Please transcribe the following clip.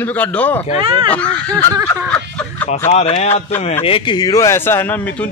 भी काट दो। कैसे फंसा रहे हैं आप तुम्हें। एक हीरो ऐसा है ना मिथुन।